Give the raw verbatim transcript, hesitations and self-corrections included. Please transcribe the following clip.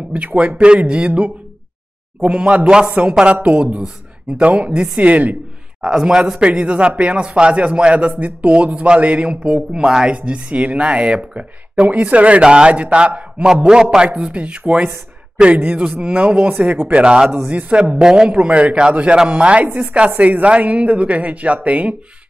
Bitcoin perdido como uma doação para todos. Então, disse ele, as moedas perdidas apenas fazem as moedas de todos valerem um pouco mais, disse ele na época. Então, isso é verdade, tá? Uma boa parte dos bitcoins perdidos não vão ser recuperados. Isso é bom para o mercado, gera mais escassez ainda do que a gente já tem.